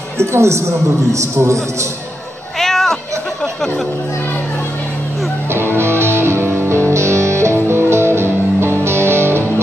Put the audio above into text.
Říkali jsme jenom blbý zpověď. Jo.